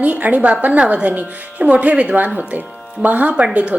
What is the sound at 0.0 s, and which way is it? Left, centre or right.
A woman's voice, right.